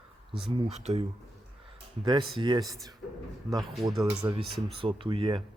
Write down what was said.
З муфтою. Десь є, находили за 800 УЄ.